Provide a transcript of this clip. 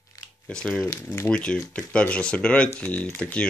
Если будете так же собирать и такие